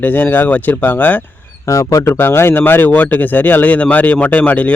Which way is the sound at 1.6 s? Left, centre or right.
Left.